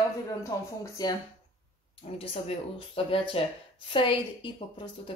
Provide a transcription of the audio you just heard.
Ja uwielbiam tą funkcję, gdzie sobie ustawiacie fade i po prostu te